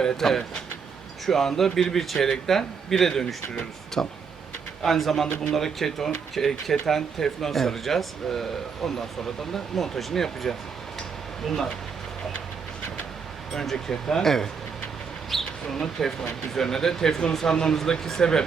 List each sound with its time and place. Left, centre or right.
0.0 s speech: centre
4.0 s speech: left
4.8 s speech: centre
13.5 s speech: centre